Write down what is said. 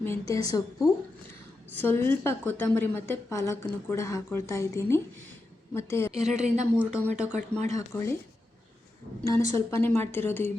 ಮೆಂತ್ಯ ಸೊಪ್ಪು, ಸ್ವಲ್ಪ ಕೊತ್ತಂಬರಿ ಮತ್ತು ಪಾಲಕನ್ನು ಕೂಡ ಹಾಕ್ಕೊಳ್ತಾ ಇದ್ದೀನಿ. ಮತ್ತು 2ರಿಂದ 3 ಟೊಮೆಟೊ ಕಟ್ ಮಾಡಿ ಹಾಕ್ಕೊಳ್ಳಿ. ನಾನು ಸ್ವಲ್ಪನೇ ಮಾಡ್ತಿರೋದು.